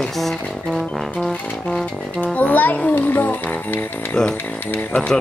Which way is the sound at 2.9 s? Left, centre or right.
Left.